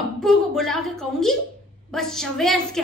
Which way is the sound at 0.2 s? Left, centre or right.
Centre.